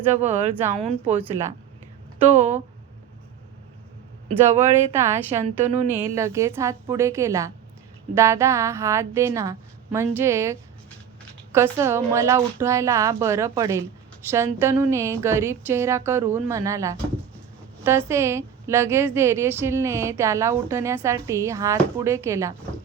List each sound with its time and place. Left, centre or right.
0.2 s speech: right
1.1 s a woman's voice: centre
2.3 s speech: right
4.6 s a woman's voice: centre